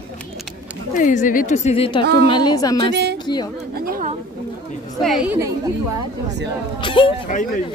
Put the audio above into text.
Hizi vitu si zitatumaliza masikio.